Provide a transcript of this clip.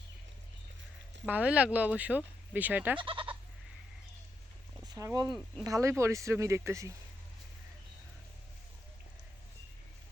ভালোই লাগলো অবশ্য বিষয়টা। ছাগল ভালোই পরিশ্রমী দেখতেছি।